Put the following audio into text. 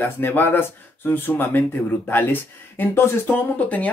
Las nevadas son sumamente brutales. Entonces todo el mundo tenía